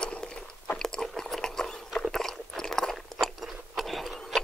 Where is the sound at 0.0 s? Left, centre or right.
Centre.